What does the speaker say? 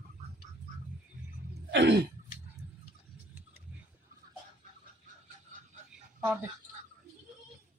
Hor di.